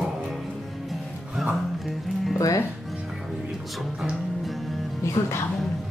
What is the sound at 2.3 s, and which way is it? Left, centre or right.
Speech, left.